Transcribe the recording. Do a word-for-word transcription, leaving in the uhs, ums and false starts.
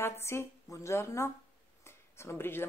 Ragazzi, buongiorno, sono Brigida.